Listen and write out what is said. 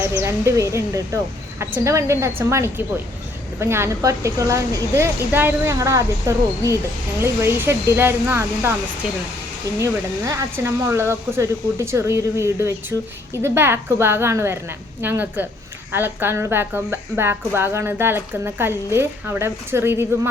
രണ്ട് പേരുണ്ട് കേട്ടോ. അച്ഛന്റെ വണ്ടിയുണ്ട്, അച്ഛൻ പണിക്ക് പോയി. ഇതിപ്പോൾ ഞാനിപ്പോൾ ഒറ്റയ്ക്കുള്ള ഇതായിരുന്നു ഞങ്ങളുടെ ആദ്യത്തെ വീട്. ഞങ്ങൾ ഇവിടെ ഈ ഷെഡിലായിരുന്നു ആദ്യം താമസിച്ചിരുന്നത്. പിന്നെ ഇവിടുന്ന് അച്ഛനമ്മ ഉള്ളതൊക്കെ സ്വരുക്കൂട്ടി ചെറിയൊരു വീട് വെച്ചു. ഇത് ബാക്ക് ഭാഗമാണ് വരുന്നത്. ഞങ്ങൾക്ക് അലക്കാനുള്ള ബാക്ക് ഭാഗമാണ്. ഇത് അലക്കുന്ന കല്ല് അവിടെ ചെറിയ രീതിയിൽ.